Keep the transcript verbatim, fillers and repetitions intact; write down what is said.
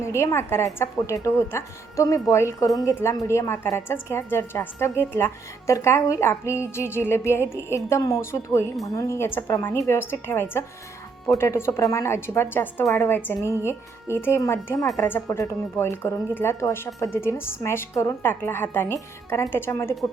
Medium आकाराचा potato होता, तो मी बॉईल करून घेतला. मीडियम आकाराचाच घ्या, जर जास्त घेतला तर काय होईल, आपली जी जिलेबी आहे ती एकदम मौसूद होईल. म्हणून याचं प्रमाणही व्यवस्थित ठेवायचं. पोटॅटोचं प्रमाण अजिबात जास्त वाढवायचं नाही आहे. इथे मध्यम आकाराचा पोटॅटो मी बॉईल करून घेतला, तो अशा पद्धतीनं स्मॅश करून टाकला हाताने, कारण त्याच्यामध्ये कुठ.